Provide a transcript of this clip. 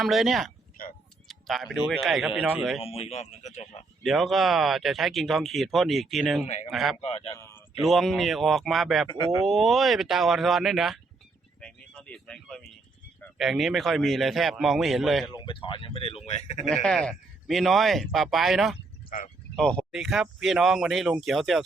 เลยเนี่ย ครับ ถ่ายไปดูใกล้ๆครับพี่น้องเอ๋ย ฮอร์โมนอีกรอบนึงก็จบละ เดี๋ยวก็จะใช้กิ่งทองฉีดพ่นอีกทีหนึ่งนะครับ ก็จะ รวงนี่ออกมาแบบโอ้ยเป็นตาอ่อนซอนด้วยนะ แปลงนี้ข้าวดีดไม่ค่อยมี แปลงนี้ไม่ค่อยมีเลยแทบมองไม่เห็นเลย จะลงไปถอนยังไม่ได้ลงเลย มีน้อยป่าปลายเนาะ ครับ โอ้โหดีครับ พี่น้องวันนี้ลุงเขียวเซี่ยว